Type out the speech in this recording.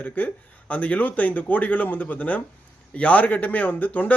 இருக்கு. அந்த 75 கோடிகளும் வந்து பார்த்தீங்கன்னா யாருக்கிட்டுமே வந்து தொண்டர்.